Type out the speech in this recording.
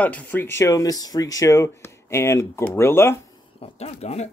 Out to Freak Show, Miss Freak Show, and Gorilla. Oh, doggone it.